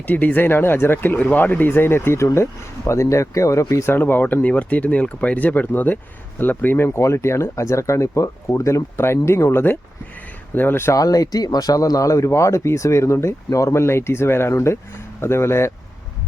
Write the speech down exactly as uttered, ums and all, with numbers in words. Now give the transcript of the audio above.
ഡിസൈനാണ്. അജറക്കിൽ ഒരുപാട് ഡിസൈൻ എത്തിയിട്ടുണ്ട്. അപ്പോൾ അതിന്റെയൊക്കെ ഓരോ പീസാണ് ബാവട്ടൻ നിവർത്തിയിട്ട് നിങ്ങൾക്ക് പരിചയപ്പെടുത്തുന്നത്. നല്ല പ്രീമിയം ക്വാളിറ്റിയാണ്. അജറക്കാണ് ഇപ്പോൾ കൂടുതലും ട്രെൻഡിങ് ഉള്ളത്. അതേപോലെ ഷാൾ നൈറ്റി മാഷാ നാളെ ഒരുപാട് പീസ് വരുന്നുണ്ട്. നോർമൽ നൈറ്റീസ് വരാനുണ്ട്. അതേപോലെ.